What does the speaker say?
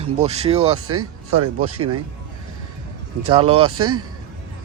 বড়শিও আছে, সরি বড়শি নাই, জালও আছে।